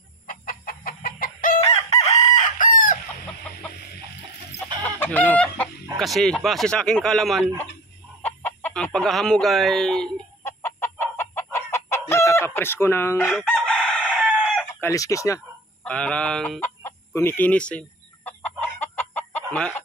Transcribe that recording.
Yun, oh. Kasi base sa aking kaalaman, ang paghahamog ay nakakapresko ng ano, kaliskis niya. Parang kumikinis eh.